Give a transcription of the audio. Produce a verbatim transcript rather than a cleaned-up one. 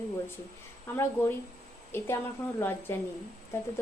বলছি। আমরা গরিব, এতে আমার কোনো লজ্জা নেই। তাতে।